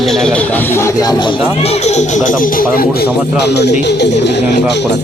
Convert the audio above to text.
గాంధీనగర్ గాంధీ విగ్రహం వద్ద గత 13 సంవత్సరాల నుండి నిర్విఘ్నంగా.